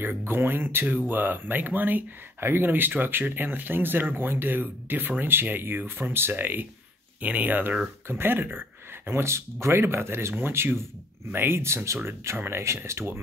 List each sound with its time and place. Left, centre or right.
0.0 s speech: right